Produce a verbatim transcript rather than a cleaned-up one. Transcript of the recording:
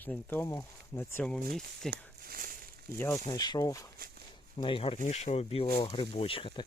Тиждень тому на цьому місці я знайшов найгарнішого білого грибочка.